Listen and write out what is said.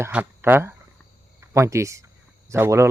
7:35 যাবলৈ।